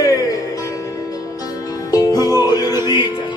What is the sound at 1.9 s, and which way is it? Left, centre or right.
Music, left.